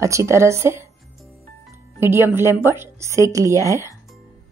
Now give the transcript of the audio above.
अच्छी तरह से मीडियम फ्लेम पर सेक लिया है।